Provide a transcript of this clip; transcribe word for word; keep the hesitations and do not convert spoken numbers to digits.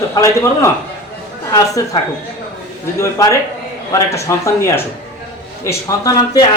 ফালাইতে পারবো না, আসতে থাকুক, যদি ওই পারে ওর একটা সন্তান নিয়ে আসুক। এই সন্তান আনতে।